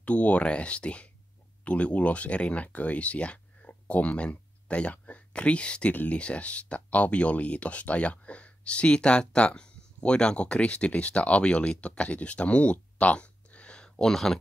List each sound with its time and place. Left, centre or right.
0.0 s speech: left; by 14.4 s centre